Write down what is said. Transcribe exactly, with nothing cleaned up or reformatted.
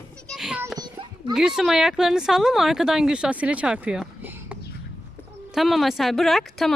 Gülsüm ayaklarını sallama, arkadan Gülsüm Asel'e çarpıyor. Tamam Asel, bırak. Tamam.